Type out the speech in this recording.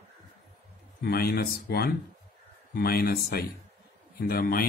minus 1 minus I. இந்த.